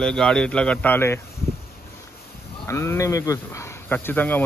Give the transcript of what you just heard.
గాడి ఎట్లా కట్టాలి అన్నీ మీకు ఖచ్చితంగా.